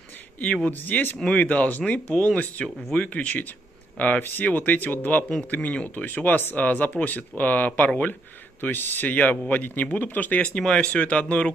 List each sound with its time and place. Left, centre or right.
0.7 s speech: left
1.3 s speech: left
3.1 s speech: left
8.1 s speech: left